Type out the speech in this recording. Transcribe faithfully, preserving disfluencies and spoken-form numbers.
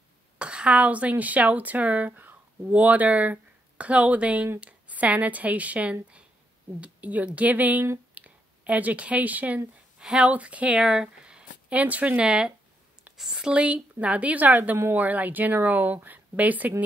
Housing, shelter, water, clothing, sanitation, your giving, education, healthcare, internet, sleep. Now, these are the more like general basic needs.